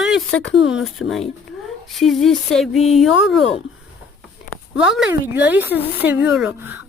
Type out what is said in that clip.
Sakın unutmayın. Sizi seviyorum. Vallahi billahi sizi seviyorum.